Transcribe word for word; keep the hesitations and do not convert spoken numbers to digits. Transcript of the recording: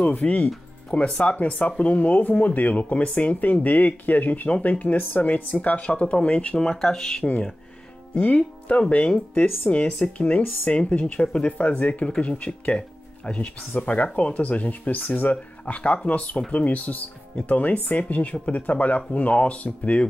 Resolvi começar a pensar por um novo modelo. Comecei a entender que a gente não tem que necessariamente se encaixar totalmente numa caixinha. E também ter ciência que nem sempre a gente vai poder fazer aquilo que a gente quer. A gente precisa pagar contas, a gente precisa arcar com nossos compromissos, então nem sempre a gente vai poder trabalhar com o nosso emprego.